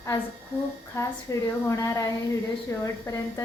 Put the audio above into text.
आज खूप खास व्हिडिओ होणार आहे. व्हिडिओ शेवटपर्यंत.